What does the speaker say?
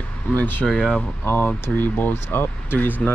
Make sure you have all three bolts up. Three is not.